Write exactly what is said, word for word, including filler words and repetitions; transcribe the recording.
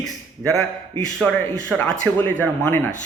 যারা ঈশ্বর ঈশ্বর আছে বলে যারা মানে না।